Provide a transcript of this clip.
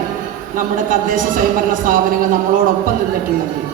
നമ്മുടെ തദ്ദേശ സ്വയംഭരണ സ്ഥാപനങ്ങൾ നമ്മളോടൊപ്പം നിന്നിട്ടുള്ളത്.